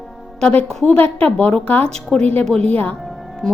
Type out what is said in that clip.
তবে খুব একটা বড় কাজ করিলে বলিয়া।